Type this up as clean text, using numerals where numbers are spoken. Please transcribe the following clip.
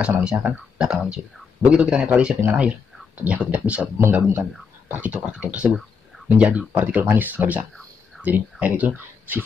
Rasa manisnya akan datang lagi cuy. Begitu kita netralisir dengan air, ternyata tidak bisa menggabungkan partikel-partikel tersebut menjadi partikel manis, nggak bisa. Jadi air itu sifat.